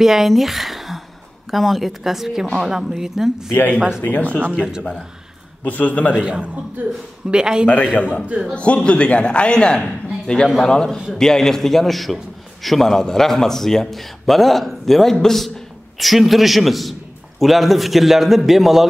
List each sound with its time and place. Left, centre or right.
0.0 s a sound: centre
1.5 s a man's voice: centre
4.0 s a man's voice: left
4.6 s speech: centre
5.6 s a man's voice: left
6.1 s speech: centre
6.8 s speech: right
7.2 s speech: centre
7.6 s a man's voice: left; by 18.9 s centre